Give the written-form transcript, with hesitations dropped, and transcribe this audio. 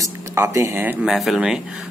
आते हैं महफिल में।